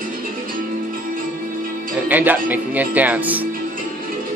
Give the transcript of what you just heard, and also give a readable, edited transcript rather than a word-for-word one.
And end up making it dance.